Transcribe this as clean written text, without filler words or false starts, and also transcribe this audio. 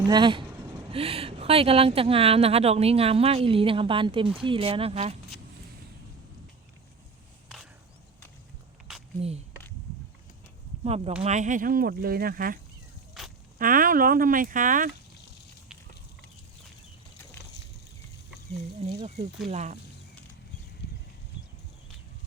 นะ ค่อยกำลังจะงามนะคะ ดอกนี้งามมากอีหลีนะคะ บานเต็มที่แล้วนะคะ นี่ มอบดอกไม้ให้ทั้งหมดเลยนะคะ อ้าวร้องทำไมคะ นี่อันนี้ก็คือกุหลาบ